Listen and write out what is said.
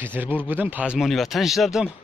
Петербург будам, пазмони ватан шуда будам.